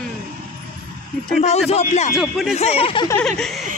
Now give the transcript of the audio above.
भाऊ झोपला. झोपूनच आहे.